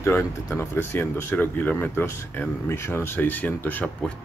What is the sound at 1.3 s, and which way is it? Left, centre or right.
Speech, left.